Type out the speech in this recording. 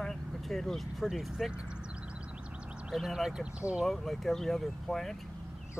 Plant potatoes pretty thick, and then I can pull out like every other plant.